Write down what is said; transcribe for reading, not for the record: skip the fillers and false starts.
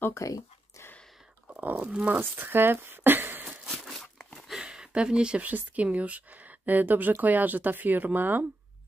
Ok. O, must have. Pewnie się wszystkim już dobrze kojarzy ta firma.